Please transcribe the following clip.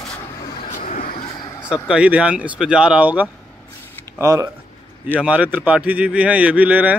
सबका ही ध्यान इस पे जा रहा होगा। और ये हमारे त्रिपाठी जी भी हैं, ये भी ले रहे हैं।